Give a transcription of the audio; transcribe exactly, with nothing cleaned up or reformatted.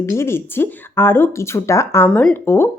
দিয়ে দিচ্ছি আরও কিছুটা আমন্ড ও।